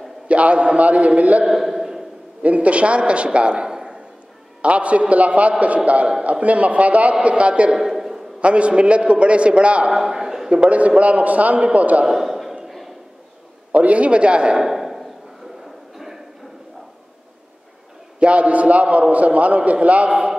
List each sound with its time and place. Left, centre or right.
0.3 s a man's voice: right
1.4 s speech: centre
2.4 s a man's voice: right
4.6 s a man's voice: right
7.7 s a sound: centre
8.4 s a man's voice: right
9.9 s a sound: centre
10.5 s a man's voice: right
12.1 s a sound: centre
13.7 s a man's voice: right
14.6 s a sound: centre
18.2 s a man's voice: right